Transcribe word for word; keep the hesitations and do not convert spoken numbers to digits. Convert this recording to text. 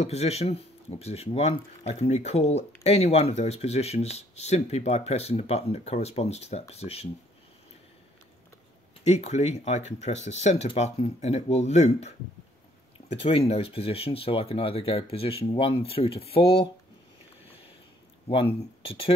Position, or position one, I can recall any one of those positions simply by pressing the button that corresponds to that position. Equally, I can press the center button and it will loop between those positions, so I can either go position one through to four, one to two,